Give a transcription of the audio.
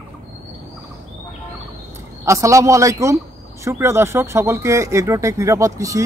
আসসালামু আলাইকুম সুপ্রিয় দর্শক, সকলকে এগ্রোটেক নিরাপদ কৃষি